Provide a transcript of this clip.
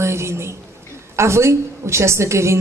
Війни. А ви, учасники війни,